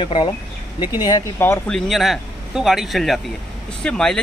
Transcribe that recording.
Problem, लेकिन यह है कि पावरफुल इंजन है तो गाड़ी चल जाती है। इससे माइलेज।